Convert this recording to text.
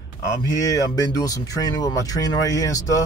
I'm here. I've been doing some training with my trainer right here.